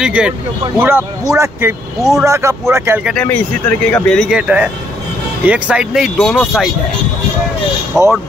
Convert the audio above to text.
Gate पूरा का पूरा कैलकाटा में इसी तरीके का बैरिकेड है, एक साइड नहीं दोनों साइड है। और।